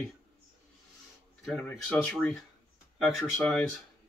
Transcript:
Kind of an accessory exercise.